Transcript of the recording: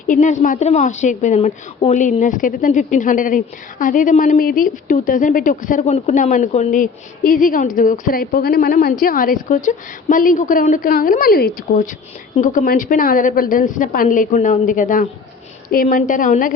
Inners మాత్రం wash చేయకపోయింది అనమాట. Only ఇన్నర్స్కి అయితే తను 1500 అడిగింది. అదేదో మనం ఇది 2000 పెట్టి ఒకసారి కొనుక్కున్నాం అనుకోండి, ఈజీగా ఉంటుంది. ఒకసారి అయిపోగానే మనం మంచిగా ఆరేసుకోవచ్చు, మళ్ళీ ఇంకొక రౌండ్ కాగానే మళ్ళీ పెట్టుకోవచ్చు. ఇంకొక మనిషి పైన ఆధారపడాల్సిన పని లేకుండా ఉంది కదా. ఏమంటారు, అవునా?